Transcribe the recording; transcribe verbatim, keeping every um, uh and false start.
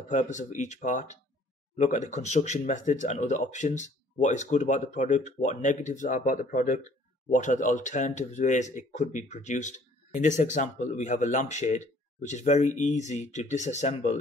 The purpose of each part. Look at the construction methods and other options. What is good about the product, what negatives are about the product, what are the alternative ways it could be produced. In this example, we have a lampshade, which is very easy to disassemble.